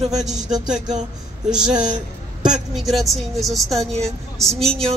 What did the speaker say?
Prowadzić do tego, że pakt migracyjny zostanie zmieniony.